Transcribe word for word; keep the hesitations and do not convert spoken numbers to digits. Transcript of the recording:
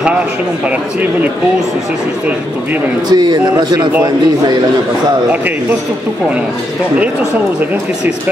Rational, para Tivoli, Pulse, no sé si ustedes tuvieron. Sí, el de Rational fue en Disney el año pasado. Ok, entonces tú, tú conoces. Entonces, estos son los eventos que se esperan.